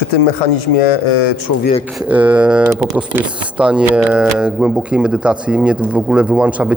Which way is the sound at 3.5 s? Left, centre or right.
Right.